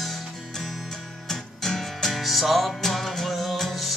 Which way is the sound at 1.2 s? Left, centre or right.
Centre.